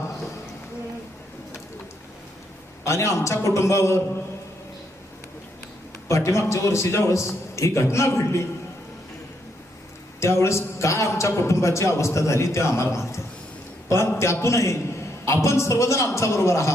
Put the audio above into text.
आणि आमच्या कुटुंबावर पाठीमागच्या वर्षी ज्यावेळेस ही घटना घडली, त्यावेळेस काय आमच्या कुटुंबाची अवस्था झाली ते आम्हाला माहिती आहे. पण त्यातूनही आपण सर्वजण आमच्या बरोबर आहात.